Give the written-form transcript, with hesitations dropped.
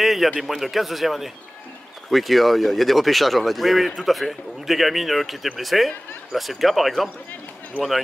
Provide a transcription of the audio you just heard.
Il y a des moins de 15 deuxième année. Oui, il y a des repêchages, on va dire. Oui, oui, tout à fait. Ou des gamines qui étaient blessées, là c'est le cas par exemple. Nous on a